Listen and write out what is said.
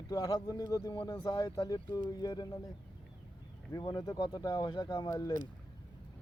একটু আসার জন্য যদি মনে চায় তাহলে একটু ইয়ে রে না, জীবনে তো কত টাকা পয়সা কামাইলেন।